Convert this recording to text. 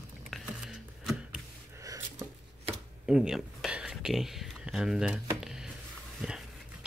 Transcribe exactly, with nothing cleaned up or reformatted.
Yep. Okay, and then yeah.